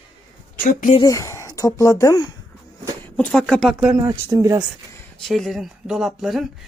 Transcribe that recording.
Çöpleri topladım. Mutfak kapaklarını açtım biraz şeylerin, dolapların.